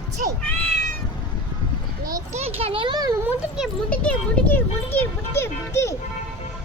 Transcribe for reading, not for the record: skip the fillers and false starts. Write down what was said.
Chei. Neke kane mo mudike, mudike, mudike, mudike, mudike, mudike.